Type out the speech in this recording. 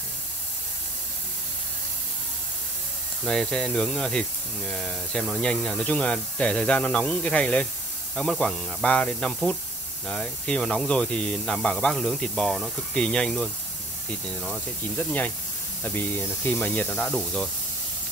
Này sẽ nướng thịt xem nó nhanh là, nói chung là để thời gian nó nóng cái khay lên, nó mất khoảng 3 đến 5 phút. Đấy, khi mà nóng rồi thì đảm bảo các bác nướng thịt bò nó cực kỳ nhanh luôn. Thịt thì nó sẽ chín rất nhanh, tại vì khi mà nhiệt nó đã đủ rồi.